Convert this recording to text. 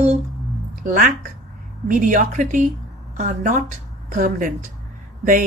Lack, mediocrity are not permanent. They